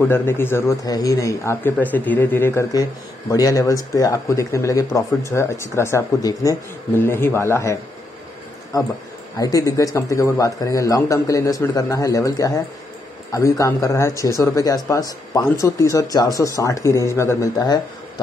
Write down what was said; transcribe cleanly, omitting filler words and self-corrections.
डरने की ज़रूरत है ही नहीं। आपके पैसे धीरे धीरे करके बढ़िया लेवल्स पे आपको देखने मिलेंगे, प्रॉफिट जो है अच्छी तरह से आपको देखने मिलने ही वाला है। अब IT दिग्गज कंपनी के ऊपर बात करेंगे। लॉन्ग टर्म के लिए इन्वेस्टमेंट करना है। लेवल क्या है, अभी काम कर रहा है 600 रुपये के आसपास, 530 और 460 की रेंज में अगर मिलता है तो।